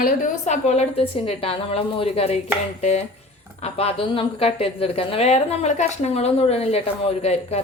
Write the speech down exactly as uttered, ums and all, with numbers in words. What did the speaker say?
നമ്മളൊരു സബോള എടുത്ത് വെച്ചിട്ടുണ്ട് കേട്ടോ, നമ്മളെ മോര് കറിക്ക് വേണ്ടിയിട്ട്. അപ്പോൾ അതൊന്നും നമുക്ക് കട്ട് ചെയ്തെടുക്കാം. എന്നാൽ വേറെ നമ്മൾ കഷ്ണങ്ങളൊന്നും ഇടണില്ല കേട്ടോ മോര് കറി.